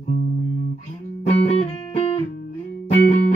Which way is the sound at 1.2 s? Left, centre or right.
Left.